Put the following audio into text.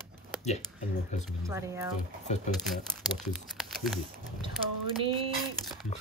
Yeah, any one person can use it. Bloody hell. The first person that watches with you. Tony.